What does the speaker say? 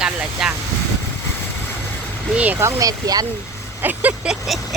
กันล่ะจ้า นี่ของแม่เถียน